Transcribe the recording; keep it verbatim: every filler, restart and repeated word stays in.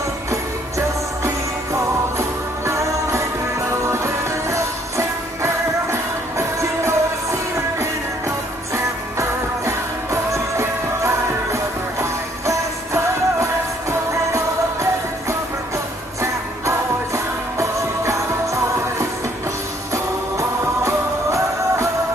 Just because I'm in love with an uptown girl. You know I seen her in her uptown world. She's getting tired of her high-class toys and all the presents from her uptown boys. She's got a choice.